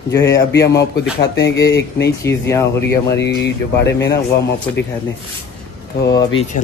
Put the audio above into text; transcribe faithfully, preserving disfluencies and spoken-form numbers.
जो है अभी हम आपको दिखाते हैं कि एक नई चीज़ यहाँ हो रही है हमारी जो बाड़े में ना, वो हम आपको दिखाते हैं। तो अभी चल।